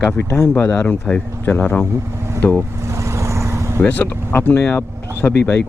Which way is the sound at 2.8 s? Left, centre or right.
Right.